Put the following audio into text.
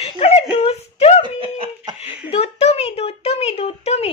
দুষ্টুমি দুষ্টুমি দুষ্টুমি দুষ্টুমি।